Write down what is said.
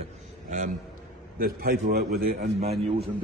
There's paperwork with it and manuals and